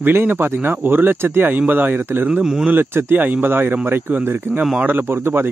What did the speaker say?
விலைன்னு பார்த்தீங்கன்னா 1,50,000 3,50,000 வரைக்கும் வந்துருக்குங்க. மாடலை பொறுத்து பார்த்தீங்கன்னா.